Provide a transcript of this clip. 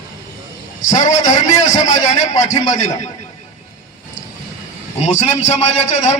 सर्व धर्मीय समाजाने पाठिंबा दिला. मुस्लिम समाजाचे धर्म.